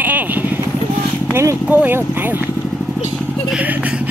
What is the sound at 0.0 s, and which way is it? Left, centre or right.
Vehicle, right.